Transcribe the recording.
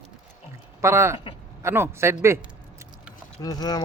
Para ano, side B.